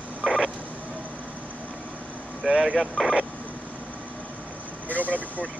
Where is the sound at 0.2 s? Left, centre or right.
Centre.